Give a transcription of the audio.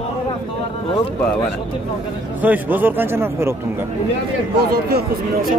Hoppa, mana. Xo'sh, bozor qancha narx beryapti bunga? Bozor 9 million.